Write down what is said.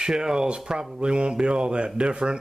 Shells probably won't be all that different.